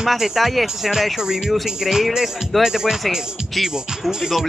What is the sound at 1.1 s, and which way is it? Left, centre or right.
Speech, centre.